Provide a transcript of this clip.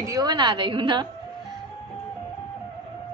Video बना रही हूँ ना।